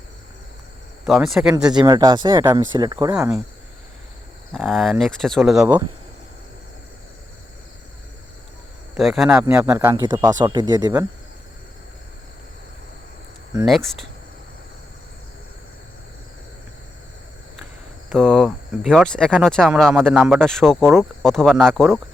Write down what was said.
তো আমি সেকেন্ড যে জিমেলটা আছে এটা আমি সিলেক্ট করে আমি নেক্সটে চলে যাব। তো এখানে আপনি আপনার কাঙ্ক্ষিত পাসওয়ার্ডটি দিয়ে দিবেন। নেক্সট। তো ভিউয়ার্স, এখানে হচ্ছে আমরা আমাদের নাম্বারটা শো করুক অথবা না করুক,